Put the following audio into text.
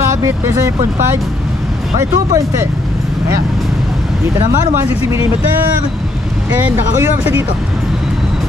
Rabbit 27.5 by 2.10. Ayan. Dito naman 160 mm. And naka-QR siya dito.